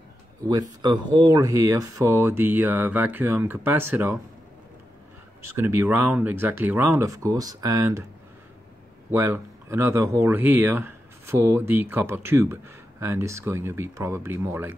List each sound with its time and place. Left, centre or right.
0.5 s speech: centre
5.6 s speech: centre
9.1 s speech: centre